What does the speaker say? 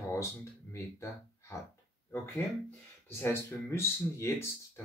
1000 Meter hat. Okay? Das heißt, wir müssen jetzt